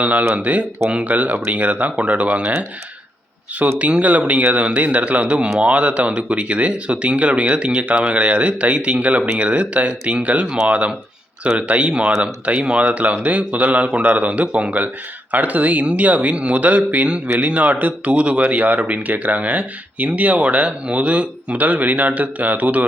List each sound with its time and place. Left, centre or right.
0.0 s speech: right
3.8 s speech: right
10.4 s speech: centre
10.7 s speech: right